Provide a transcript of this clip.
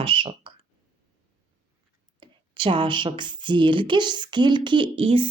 Чашок стільки ж, скільки і